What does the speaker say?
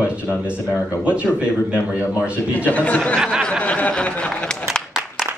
Question on Miss America. What's your favorite memory of Marsha P. Johnson?